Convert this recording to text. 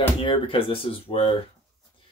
Down here because this is where